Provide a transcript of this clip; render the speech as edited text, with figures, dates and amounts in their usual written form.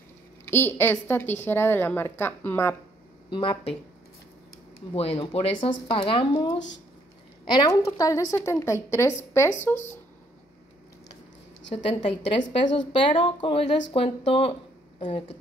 Y esta tijera de la marca Mape. Bueno, por esas pagamos, era un total de 73 pesos. 73 pesos, pero con el descuento que